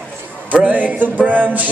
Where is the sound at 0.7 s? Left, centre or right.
Right.